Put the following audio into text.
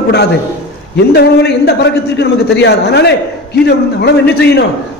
கூடாது. எந்த உணவுல எந்த பறக்கத்திற்கு நமக்கு தெரியாது. அதனாலே கீழே விழுந்த உணவு என்ன செய்யணும்?